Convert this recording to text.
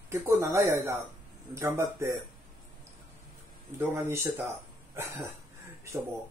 結構長い間頑張って動画にしてた人も。